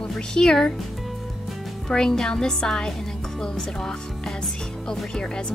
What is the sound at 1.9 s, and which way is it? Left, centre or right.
Speech, centre.